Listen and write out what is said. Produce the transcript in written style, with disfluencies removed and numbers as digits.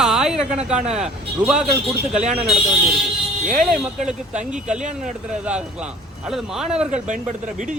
ஆயிரக்கணக்கான ரூபாய்கள் கொடுத்து கல்யாணம் நடத்த வேண்டியிருக்கு. ஏழை மக்களுக்கு தங்கி கல்யாணம் நடத்துறதா இருக்கலாம், அல்லது மாணவர்கள் பயன்படுத்துற விடுதி.